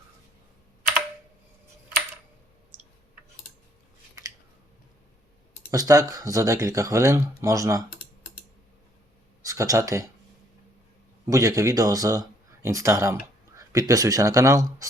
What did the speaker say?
Ось так за декілька хвилин можна скачати будь-яке відео з Інстаграму. Підписуйся на канал.